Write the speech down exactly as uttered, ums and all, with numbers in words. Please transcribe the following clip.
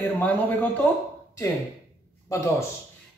এর মান হবে কত? টেন বা দশ।